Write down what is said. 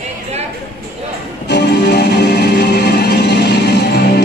(no speech)